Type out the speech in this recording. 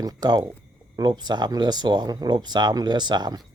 เป็น9ลบ3เหลือ2ลบ3เหลือ3